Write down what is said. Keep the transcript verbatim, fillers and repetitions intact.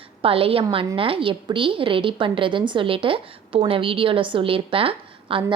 பழைய மண்ணை எப்படி ரெடி பண்ணுறதுன்னு சொல்லிட்டு போன வீடியோவில் சொல்லியிருப்பேன். அந்த.